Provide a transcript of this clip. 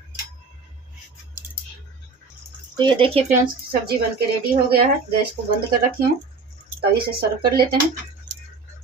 तो ये देखिए फ्रेंड्स, सब्जी बनके रेडी हो गया है। गैस को बंद कर रखी हूँ, तब इसे सर्व कर लेते हैं।